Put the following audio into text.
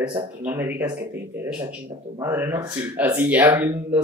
Pues no me digas que te interesa, chinga tu madre, ¿no? Sí. Así ya bien, o